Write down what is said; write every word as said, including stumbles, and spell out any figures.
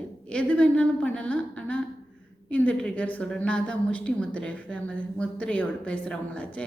எது வேணாலும் பண்ணலாம். ஆனால் இந்த ட்ரிகர் சொல்கிறேன். நான் தான் முஷ்டி முத்திரை ஃபேமஸ், முத்திரையோடு பேசுகிறவங்களாச்சே.